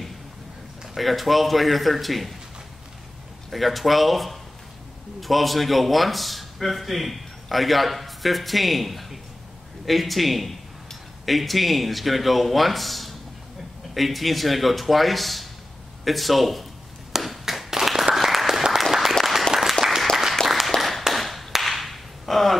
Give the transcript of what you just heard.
I got 12, do I hear 13? I got 12. 12's going to go once. 15. I got 15. 18. 18 is going to go once. 18 is going to go twice. It's sold.